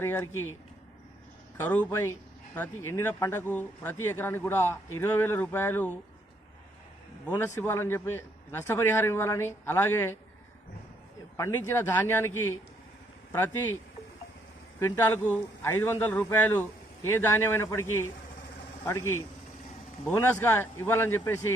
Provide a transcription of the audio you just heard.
గారికి కరువుపై ప్రతి ఎండిన పంటకు ప్రతి ఎకరానికి కూడా 20,000 రూపాయలు బోనస్ ఇవ్వాలని చెప్పి నష్టపరిహారం ఇవ్వాలని, అలాగే పండించిన ధాన్యానికి ప్రతి క్వింటాలకు 500 రూపాయలు ఏ ధాన్యమైనప్పటికీ వాటికి బోనస్గా ఇవ్వాలని చెప్పేసి.